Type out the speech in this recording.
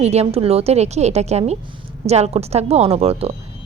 Medium to লোতে রেখে এটাকে আমি জাল করতে থাকবো অনবরত।